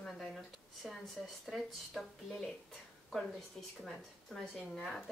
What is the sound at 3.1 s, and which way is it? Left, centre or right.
A woman's voice, centre.